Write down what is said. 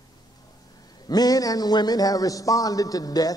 Men and women have responded to death.